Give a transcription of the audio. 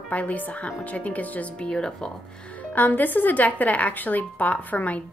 By Lisa Hunt, which I think is just beautiful. This is a deck that I actually bought for my